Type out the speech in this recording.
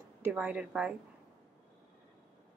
Divided by.